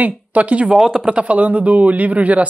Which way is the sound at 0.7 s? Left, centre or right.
Centre.